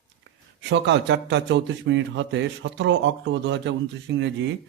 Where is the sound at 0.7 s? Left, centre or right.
Right.